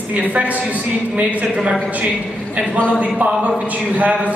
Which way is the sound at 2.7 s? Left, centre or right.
Left.